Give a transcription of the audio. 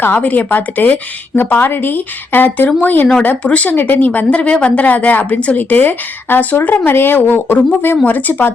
காவேரியை பார்த்துட்டு, இங்க பாருடி, திரும்ப என்னோட புருஷங்கிட்ட நீ வந்துடவே வந்துடாத அப்படின்னு சொல்லிட்டு சொல்ற மாதிரியே ரொம்பவே முறைச்சு.